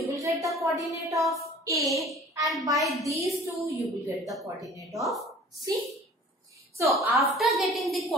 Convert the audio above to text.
You will get the coordinate of A, and by these two you will get the coordinate of C. So after getting the